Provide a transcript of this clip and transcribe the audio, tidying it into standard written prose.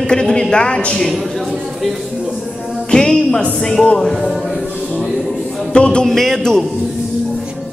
Incredulidade. Queima, Senhor, todo medo.